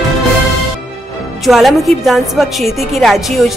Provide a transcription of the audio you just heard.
ज्वालामुखी विधानसभा क्षेत्र की राज्य योजना।